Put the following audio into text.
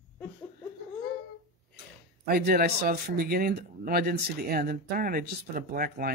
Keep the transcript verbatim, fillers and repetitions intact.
I did. I saw it from beginning. No, I didn't see the end. And darn it, I just put a black line.